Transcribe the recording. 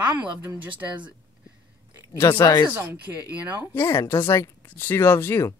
Mom loved him just as he was his own kid, you know? Yeah, just like she loves you.